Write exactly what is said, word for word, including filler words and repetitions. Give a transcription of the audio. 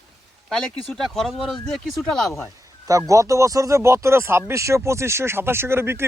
তাহলে কিছুটা খরচ বরচ দিয়ে কিছুটা লাভ হয়। তা গত বছর যে বছরে ছাব্বিশশো, পঁচিশশো, সাতাশশো করে বিক্রি।